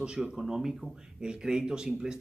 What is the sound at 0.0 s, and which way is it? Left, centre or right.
A man's voice, centre.